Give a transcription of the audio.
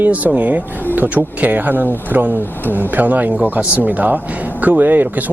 시인성이 더 좋게 하는 그런 변화인 것 같습니다. 그 외에 이렇게.